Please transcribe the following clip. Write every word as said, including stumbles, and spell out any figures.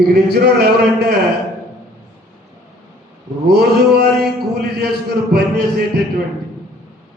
ఇక్కడ ఇచ్చిన వాళ్ళు ఎవరంటే రోజువారీ కూలి చేసుకుని పనిచేసేటటువంటి.